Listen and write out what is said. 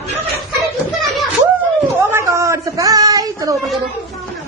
Oh my God, surprise! चलो ऊपर चलो।